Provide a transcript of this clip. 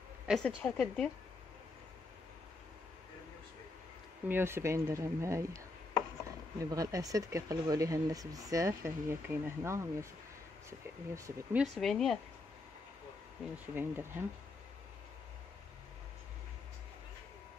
أسد شحال كدير؟ 170 درهم. ها هي اللي بغى الأسد كيقلبوا عليها الناس بزاف، ها هي كاينه هنا 170 170 170 ياك، 170 درهم.